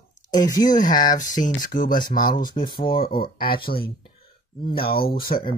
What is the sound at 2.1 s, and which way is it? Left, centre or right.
Speech, centre.